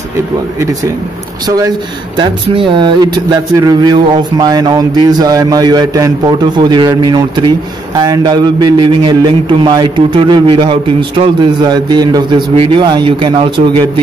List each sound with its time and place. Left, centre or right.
2.1 s speech: right